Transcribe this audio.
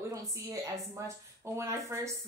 We don't see it as much. But when I first